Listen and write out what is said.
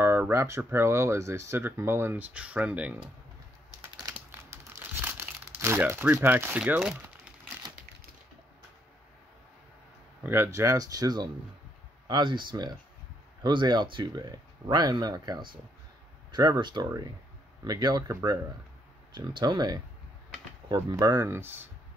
Our Rapture parallel is a Cedric Mullins trending. We got 3 packs to go. We got Jazz Chisholm, Ozzie Smith, Jose Altuve, Ryan Mountcastle, Trevor Story, Miguel Cabrera, Jim Thome, Corbin Burnes,